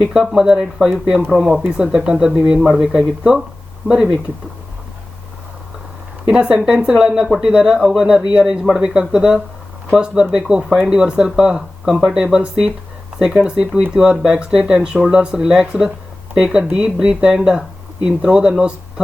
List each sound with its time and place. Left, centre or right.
0.0 s speech: centre
1.3 s speech: centre
6.2 s speech: centre